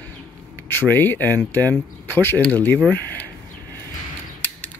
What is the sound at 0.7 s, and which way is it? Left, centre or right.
Speech, left.